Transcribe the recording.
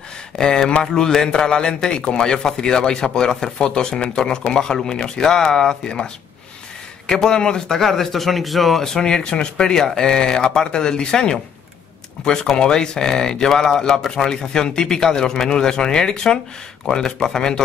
más luz le entra a la lente y con mayor facilidad vais a poder hacer fotos en entornos con baja luminosidad y demás. ¿Qué podemos destacar de este Sony Ericsson Xperia aparte del diseño? Pues como veis, lleva la personalización típica de los menús de Sony Ericsson, con el desplazamiento.